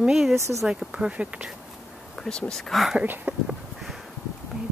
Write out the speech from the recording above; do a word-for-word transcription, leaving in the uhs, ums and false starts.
For me, this is like a perfect Christmas card.